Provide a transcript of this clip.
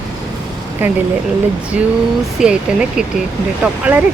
കണ്ടില്ലേ, നല്ല ജ്യൂസി ആയിട്ട് തന്നെ കിട്ടിയിട്ടുണ്ട് കേട്ടോ. വളരെ.